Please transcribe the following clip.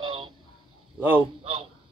Hello?